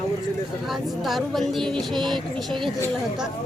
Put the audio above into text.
आज दारूबंदीविषयी एक विषय घेतलेला होता.